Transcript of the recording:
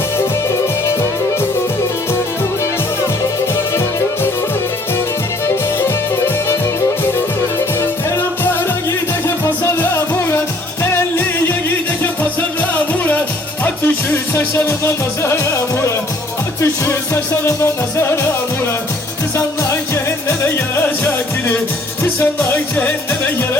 Her para giderken pazara vurar, Elliye giderken pazara vurar. Ak düşür saçlarından nazara vurar. Ak düşür saçlarından nazara vurar. Kızanlar cehenneme yanacak biri. Kızanlar cehenneme yanacak.